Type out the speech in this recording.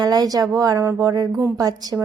মেলায় যাব আর আমার বরের ঘুম পাচ্ছে।